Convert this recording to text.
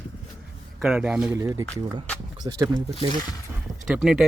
ఇక్కడ డ్యామేజ్ లేదు. డిక్కీ కూడా ఒకసారి స్టెప్ని లేదు. స్టెప్నీ.